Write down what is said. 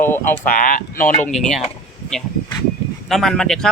เอาฝานอนลงอย่างนี้ครับเนี่ยครับ น้ำมันมันจะเข้า